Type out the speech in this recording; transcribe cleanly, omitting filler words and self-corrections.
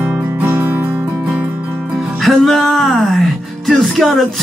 And I just gotta.